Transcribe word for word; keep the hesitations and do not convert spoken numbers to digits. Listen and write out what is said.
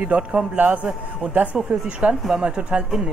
Die Dotcom-Blase und das, wofür sie standen, war mal total in.